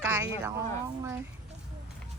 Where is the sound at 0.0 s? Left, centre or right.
Centre.